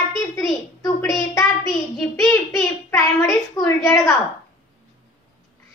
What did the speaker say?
तिसरी, तुकडी Tapi, GPP primary school, Jalgaon.